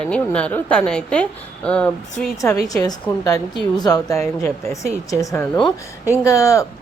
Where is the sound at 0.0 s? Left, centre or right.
Centre.